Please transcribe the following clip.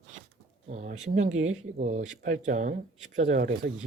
신명기 18장 14절에서